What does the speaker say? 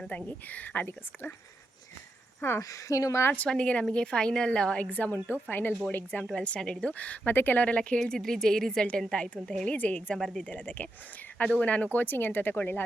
ತಂಗಿ, ಅದಕ್ಕೋಸ್ಕರ. ಹಾಂ, ಇನ್ನು ಮಾರ್ಚ್ 1ಗೆ ನಮಗೆ ಫೈನಲ್ ಎಕ್ಸಾಮ್ ಉಂಟು, final board exam 12th ಸ್ಟ್ಯಾಂಡರ್ಡ್ದು. ಮತ್ತು ಕೆಲವರೆಲ್ಲ ಕೇಳ್ತಿದ್ರಿ ಜೆಇ ರಿಸಲ್ಟ್ ಎಂತ ಆಯಿತು ಅಂತ ಹೇಳಿ. ಜೆಇ ಎಕ್ಸಾಮ್ ಬರೆದಿದ್ದೆಲ್ಲ ಅದಕ್ಕೆ. ಅದು ನಾನು ಕೋಚಿಂಗ್ ಅಂತ ತಗೊಳ್ಳಿಲ್ಲ.